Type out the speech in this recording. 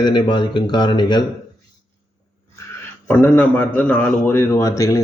மனிதனை பாதிக்கும் காரணிகள். 12ஆம் பாடத்தில் 4 ஓரிரு வார்த்தைகளும்.